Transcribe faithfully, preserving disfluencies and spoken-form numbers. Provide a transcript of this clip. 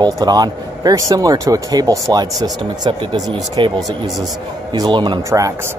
Bolted on. Very similar to a cable slide system, except it doesn't use cables, it uses these aluminum tracks.